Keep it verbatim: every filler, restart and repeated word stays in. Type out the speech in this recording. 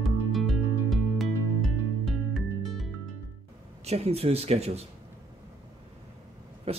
Checking through schedules. Press